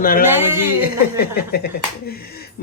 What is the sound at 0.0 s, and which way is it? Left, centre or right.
Speech, left.